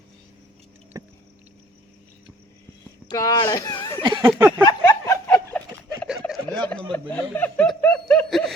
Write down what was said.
કાળ. એક નંબર બન્યો.